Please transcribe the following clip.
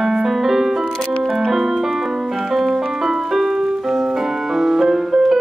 (no speech)